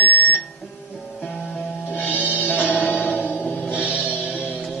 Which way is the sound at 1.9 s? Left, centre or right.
Left.